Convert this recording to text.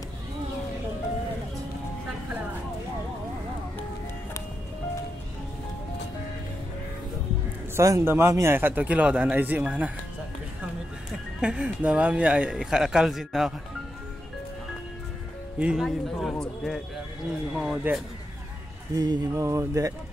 Son, the mami ai khat to kilo dan ai ji mana. The mami ai khat akal jin na. Imo det, imo det, imo det.